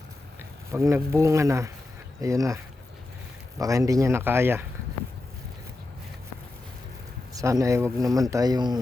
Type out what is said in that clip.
Pag nagbunga na, ayun na. Baka hindi niya na kaya. Sana ay wag naman tayong.